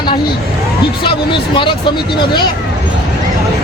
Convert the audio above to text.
नाही. दीक्षाभूमी स्मारक समितीमध्ये.